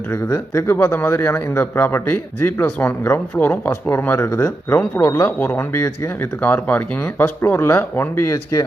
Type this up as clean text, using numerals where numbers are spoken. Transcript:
இருக்குது. தெற்கு பார்த்த மாதிரியான இந்த property G+1 ground ஃப்ளோரும் first floor மாதிரி இருக்குது. கிரவுண்ட் ஃப்ளோரில் ஒரு 1 BHK with car parking, first ஃப்ளோரில் 1 BHK.